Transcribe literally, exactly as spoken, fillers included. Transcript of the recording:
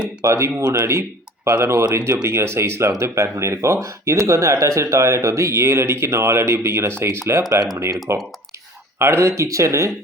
பதிமூணு அடி பதினோரு இன்ச் அப்படிங்கிற சைஸில் வந்து பிளான் பண்ணியிருக்கோம். இதுக்கு வந்து அட்டாச்சு டாய்லெட் வந்து ஏழு அடிக்கு நாலு அடி அப்படிங்கிற சைஸில் பிளான் பண்ணியிருக்கோம். அடுத்தது கிச்சனு.